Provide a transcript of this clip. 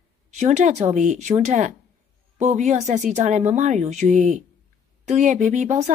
ယွန်းထက်ချောပြီးယွန်းထက်ပိုပြီးတော့ဆက်စီကြတဲ့မမတွေကိုရွေးသူ့ရဲ့ဘေဘီပေါက်စ။